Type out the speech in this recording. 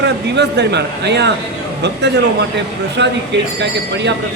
દિવસ દરમિયાન અહીંયા ભક્તજનો માટે પ્રસાદી કહી શકાય કે પડિયા.